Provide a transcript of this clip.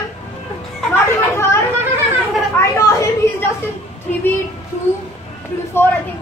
Not even her. I know him. He's just in 3B2, 3B4, I think.